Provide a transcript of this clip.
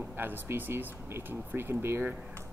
as a species, making freaking beer.